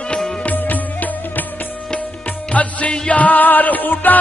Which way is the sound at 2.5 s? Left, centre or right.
Left.